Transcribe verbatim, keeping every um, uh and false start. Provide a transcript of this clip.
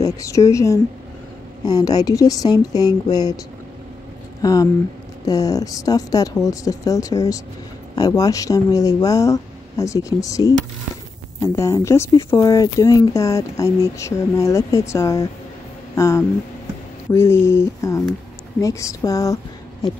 Extrusion. And I do the same thing with um, the stuff that holds the filters. I wash them really well, as you can see. And then just before doing that, I make sure my lipids are um, really um, mixed well. I